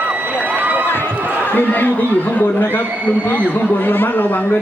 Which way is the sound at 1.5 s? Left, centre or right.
Left.